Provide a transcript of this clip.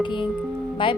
Bye.